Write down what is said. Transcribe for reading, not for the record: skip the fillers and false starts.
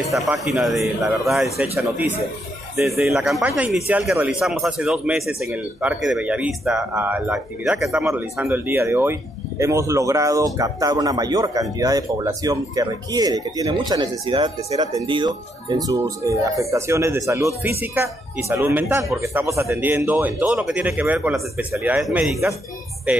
Esta página de La Verdad es Hecha Noticia. Desde la campaña inicial que realizamos hace 2 meses en el Parque de Bellavista a la actividad que estamos realizando el día de hoy, hemos logrado captar una mayor cantidad de población que requiere, que tiene mucha necesidad de ser atendido en sus afectaciones de salud física y salud mental, porque estamos atendiendo en todo lo que tiene que ver con las especialidades médicas.